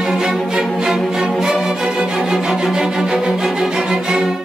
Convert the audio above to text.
(no speech)